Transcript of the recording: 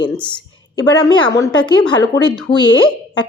এবার আমি আমনটাকে ভালো করে ধুয়ে।